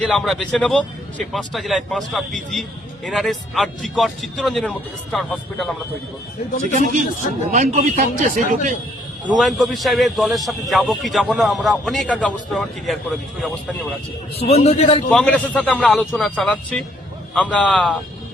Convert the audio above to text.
জেলা আমরা বেছে নেব, সেই 5টা জেলায় 5টা পিজি, এনআরএস, আরজিকর, চিত্তরঞ্জনের মতো স্টার হসপিটাল আমরা তৈরি করব। সেখানে কি হুমায়ুন কবির থাকছে সেই জোটে? হুমায়ুন কবির সাহেবের দলের সাথে যাব কি যাব না, আমরা অনেক আগে অবস্থা আমরা ক্লিয়ার করে দিচ্ছি, ওই অবস্থা নিয়ে আমরা আছি। শুভেন্দু অধিকারী। কংগ্রেসের সাথে আমরা আলোচনা চালাচ্ছি, আমরা।